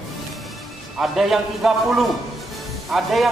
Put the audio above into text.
Ada yang 30, ada yang